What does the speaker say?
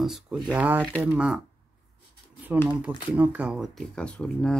Scusate, ma sono un pochino caotica sul